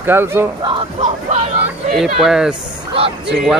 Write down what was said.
Descalzo. Y pues sin guardar.